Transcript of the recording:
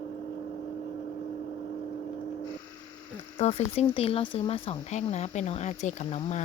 ตัว Fixing Tint เราซื้อมา 2 แท่งนะ เป็นน้อง RJ กับน้องมา